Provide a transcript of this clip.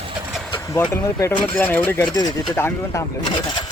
बॉटलमध्ये पेट्रोलच दिला नाही, एवढी गर्दी होती तिथे, तर आम्ही पण थांबलो.